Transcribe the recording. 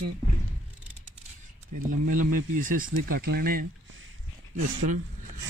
تے لمے لمے پیس اس دے کٹ لینے آ اس طرح۔